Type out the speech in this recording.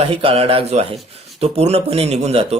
काळा डाग जो आहे तो पूर्णपणे निघून जातो.